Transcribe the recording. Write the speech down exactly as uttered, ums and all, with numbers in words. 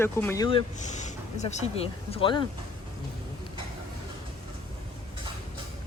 Яку ми їли за всі дні. Згоден?